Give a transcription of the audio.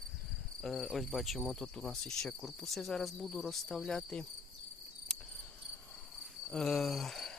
Ось бачимо, тут у нас іще корпуси зараз буду розставляти.